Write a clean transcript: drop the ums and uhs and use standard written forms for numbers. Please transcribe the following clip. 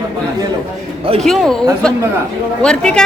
क्यों? वरती काय?